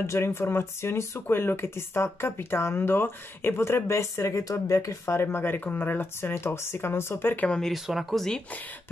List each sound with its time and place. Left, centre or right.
0.0 s speech: left
7.4 s speech: centre
7.7 s speech: centre